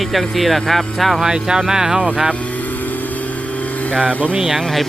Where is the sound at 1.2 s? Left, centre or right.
Centre.